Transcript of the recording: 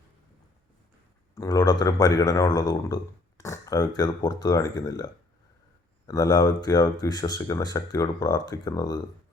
നിങ്ങളോട് അത്രയും പരിഗണന ഉള്ളതുകൊണ്ട് ആ വ്യക്തി അത് പുറത്ത് കാണിക്കുന്നില്ല. എന്നാൽ ആ വ്യക്തി വിശ്വസിക്കുന്ന ശക്തിയോട് പ്രാർത്ഥിക്കുന്നത്.